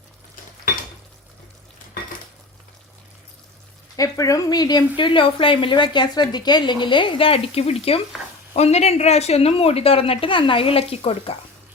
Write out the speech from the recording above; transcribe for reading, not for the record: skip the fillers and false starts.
എപ്പോഴും medium to law ഫ്ലെയിമിൽ വെക്കാൻ ശ്രദ്ധിക്കുക, ഇല്ലെങ്കിൽ ഇത് അടുക്കി പിടിക്കും. 1-2 പ്രാവശ്യം ഒന്ന് മൂടി തുറന്നിട്ട് നന്നായി ഇളക്കി കൊടുക്കുക.